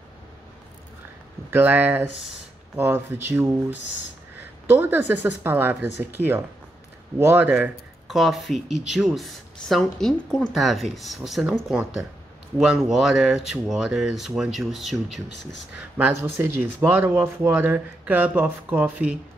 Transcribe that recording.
Glass of juice. Todas essas palavras aqui, ó, water, coffee e juice, são incontáveis. Você não conta. One water, two waters, one juice, two juices. Mas você diz bottle of water, cup of coffee,